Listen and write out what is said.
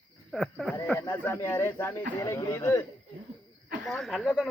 Array என்ன சாமி, array சாமி, சீலை கிழியுது. அம்மா நல்லதான.